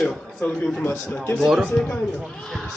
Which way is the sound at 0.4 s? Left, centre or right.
Left.